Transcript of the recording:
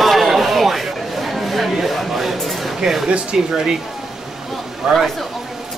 Okay, this team's ready. All right.